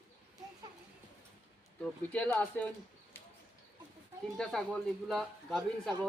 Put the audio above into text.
তো বিটেল আছে তিনটা ছাগল, এগুলা গাভিন ছাগল।